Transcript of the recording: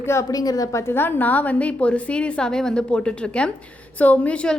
அப்படிங்கிறத பற்றி தான் நான் வந்து இப்போ ஒரு சீரீஸாகவே வந்து போட்டுட்ருக்கேன். So mutual